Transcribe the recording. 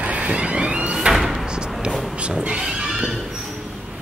This is dope, son.